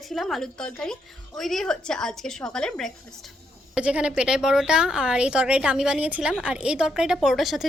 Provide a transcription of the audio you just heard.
ছিলাম আলুর তরকারি, ওই দিয়ে হচ্ছে আজকে সকালের ব্রেকফাস্ট। যেখানে পেটাই পরোটা আর এই তরকারিটা আমি বানিয়েছিলাম, আর এই তরকারিটা পরোটার সাথে।